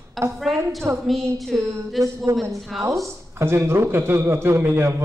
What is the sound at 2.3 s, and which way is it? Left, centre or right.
Speech, right.